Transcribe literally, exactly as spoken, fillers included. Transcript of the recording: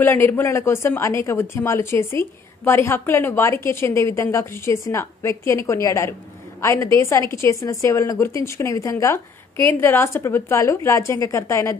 కుల నిర్మూలన కోసం అనేక ఉద్యమాలు చేసి వారి హక్కులను వారికే చెందే విధంగా కృషి చేసిన వ్యక్తి అని కొనియాడారు. ఆయన దేశానికి చేసిన సేవలను గుర్తించుకునే విధంగా కేంద్ర రాష్ట్ర ప్రభుత్వాలు రాజ్యాంగకర్త అయిన.